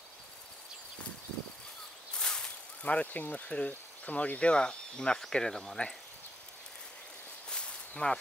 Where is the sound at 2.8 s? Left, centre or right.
Left; by 5.9 s centre.